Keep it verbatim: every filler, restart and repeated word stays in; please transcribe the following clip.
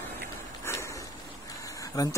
Rancak.